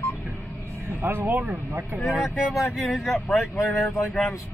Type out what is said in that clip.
I was wondering. I couldn't. Yeah, I come back in, he's got brake clear and everything, trying to